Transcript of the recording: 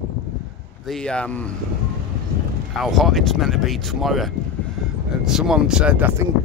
The how hot it's meant to be tomorrow. And someone said, I think